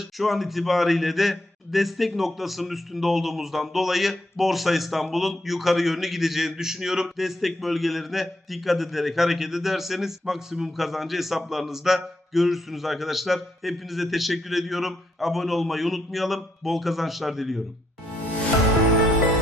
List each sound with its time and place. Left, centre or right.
0.0 s a man's voice: centre